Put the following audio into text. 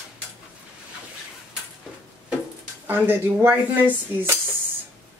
And the wideness is